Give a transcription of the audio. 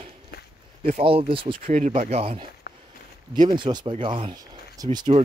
If all of this was created by God, given to us by God to be stewards.